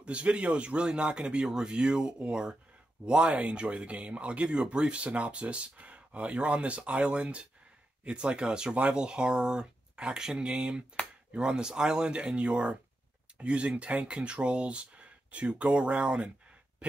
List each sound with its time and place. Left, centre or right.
0.0 s speech: right